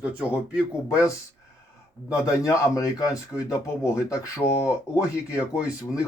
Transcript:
До цього піку без надання американської допомоги. Так що логіки якоїсь в них.